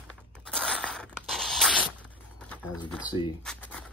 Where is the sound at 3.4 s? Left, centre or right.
Centre.